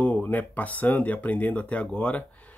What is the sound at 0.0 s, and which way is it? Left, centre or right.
Speech, left.